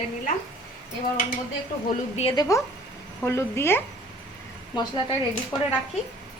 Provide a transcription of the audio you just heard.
নিলাম। এবার ওর মধ্যে একটু হলুদ দিয়ে দেব। হলুদ দিয়ে মশলাটা রেডি করে রাখি।